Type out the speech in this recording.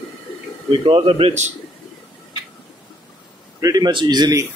We cross the bridge pretty much easily.